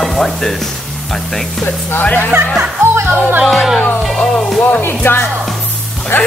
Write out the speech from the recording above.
I like this, I think. But it's not. Oh my god. Oh, whoa. What have you done? Okay.